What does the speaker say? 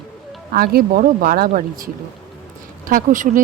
আগে বড় বাড়াবাড়ি ছিল। ঠাকুর শুনে।